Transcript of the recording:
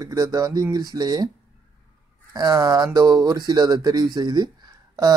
இருக்கிறத வந்து இங்கிலீஷ்லேயே அந்த ஒரு சிலதை தெரிவு செய்து.